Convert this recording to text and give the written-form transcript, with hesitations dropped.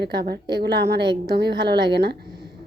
খাবার, এগুলো আমার একদমই ভালো লাগে না।